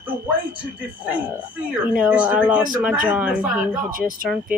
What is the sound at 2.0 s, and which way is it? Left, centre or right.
Speech, centre.